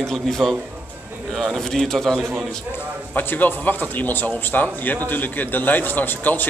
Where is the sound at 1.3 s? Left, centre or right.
Centre.